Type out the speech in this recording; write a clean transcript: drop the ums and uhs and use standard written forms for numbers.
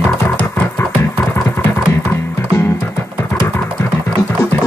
(no speech)